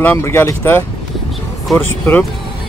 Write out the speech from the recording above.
Bilan birgalikda ko'rishib turib.